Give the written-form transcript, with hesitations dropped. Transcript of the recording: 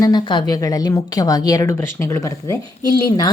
ಕಾವ್ಯಗಳಲ್ಲಿ ಮುಖ್ಯವಾಗಿ ಎರಡು ಪ್ರಶ್ನೆಗಳು ಬರ್ತದೆ. ಇಲ್ಲಿ.